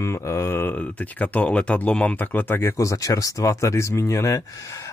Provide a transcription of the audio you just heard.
Teďka to letadlo mám takhle tak jako začerstva tady zmíněné.